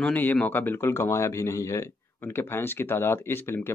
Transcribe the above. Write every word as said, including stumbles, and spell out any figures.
उन्होंने ये मौका बिल्कुल गंवाया भी नहीं है। उनके फैंस की तादाद इस फिल्म के।